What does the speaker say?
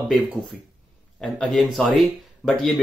बेवकूफी। And again sorry, but ये।